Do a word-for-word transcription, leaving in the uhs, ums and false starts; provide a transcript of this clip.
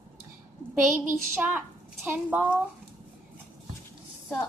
Baby Shot ten ball. So.